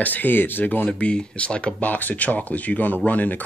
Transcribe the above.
Heads. They're going to be, it's like a box of chocolates. You're going to run into